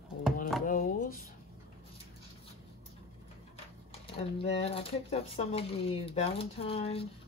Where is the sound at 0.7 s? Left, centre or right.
Left.